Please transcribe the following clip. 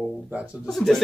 That's a disclaimer.